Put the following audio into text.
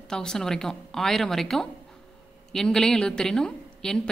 1000 வரைக்கும், 1000 வரைக்கும் எண்களையும் எழுத தெரியணும், எண்.